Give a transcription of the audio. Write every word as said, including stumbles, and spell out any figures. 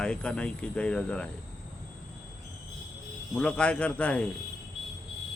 आहे का नाही की गैरहजर आहे? मुलं काय करताय?